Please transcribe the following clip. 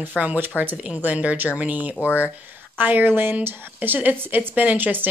From which parts of England or Germany or Ireland. It's been interesting.